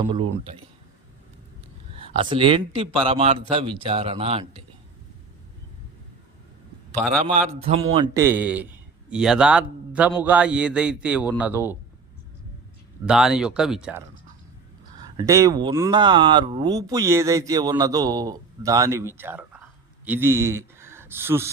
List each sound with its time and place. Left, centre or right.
0.1 s speech: centre
2.0 s speech: centre
7.6 s a man's voice: centre
13.1 s a man's voice: centre
15.2 s speech: centre